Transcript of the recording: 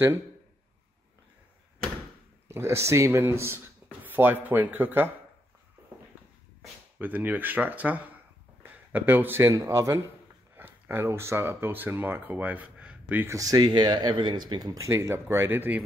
In a Siemens 5-point cooker with a new extractor, a built-in oven, and also a built-in microwave. But you can see here everything has been completely upgraded, even